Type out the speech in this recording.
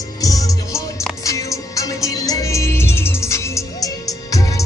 Pour up the whole seal, I'ma get lazy. I got.